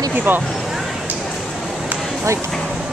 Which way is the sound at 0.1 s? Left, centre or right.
Right.